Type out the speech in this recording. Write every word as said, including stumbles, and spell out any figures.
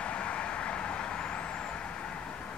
(no speech)